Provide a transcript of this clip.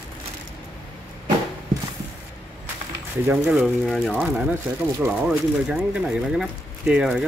Thì trong cái đường nhỏ hồi nãy nó sẽ có một cái lỗ để chúng ta gắn cái này là cái nắp che lại.